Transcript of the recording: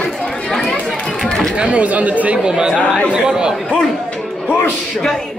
The camera was on the table, man. Pull! Push!